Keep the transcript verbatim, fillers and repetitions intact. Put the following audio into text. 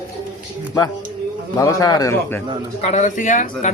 বাহ, ভালো সার আপনি। কাটার।